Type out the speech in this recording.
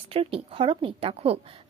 District ni khoroknwi takhuk.